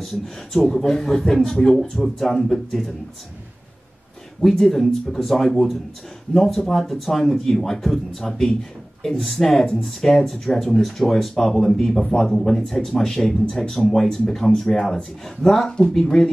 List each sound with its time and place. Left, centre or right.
0.0 s speech: centre
4.4 s speech: centre
15.2 s speech: centre